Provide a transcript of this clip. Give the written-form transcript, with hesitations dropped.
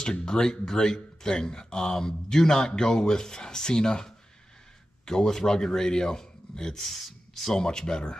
A great, great thing. Do not go with Sena. Go with Rugged Radio. It's so much better.